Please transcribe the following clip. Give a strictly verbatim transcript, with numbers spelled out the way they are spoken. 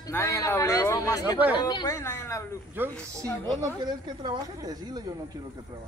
Nadie la obligó más que todo, pues, nadie la obligó. Yo, si vos no querés que trabaje, decile, yo no quiero que trabaje.